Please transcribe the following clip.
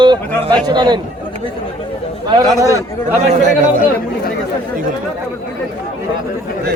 2200 টানেন। 2200 টাকা।